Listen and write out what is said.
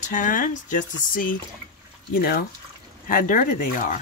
Times just to see, you know, how dirty they are.